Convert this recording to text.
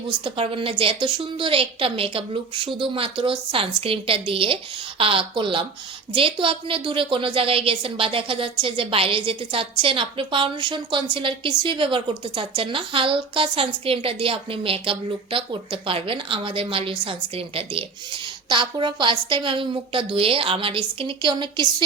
বুঝতে পারবেন না যে এত সুন্দর একটা মেকআপ লুক শুধুমাত্র সানস্ক্রিনটা দিয়ে করলাম। যেহেতু আপনি দূরে কোনো জায়গায় গেছেন বা দেখা যাচ্ছে যে বাইরে যেতে চাচ্ছেন, আপনি ফাউন্ডেশন কনসিলার কিছুই ব্যবহার করতে চাচ্ছেন না, হালকা সানস্ক্রিনটা দিয়ে আপনি মেকআপ লুকটা করতে পারবেন আমাদের মালিও সানস্ক্রিনটা দিয়ে। তারপরে ফার্স্ট টাইম আমি মুখটা ধুয়ে আমার স্কিনে কি অনেক কিছু।